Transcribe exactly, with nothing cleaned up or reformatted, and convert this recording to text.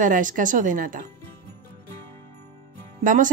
Dará escaso de nata. Vamos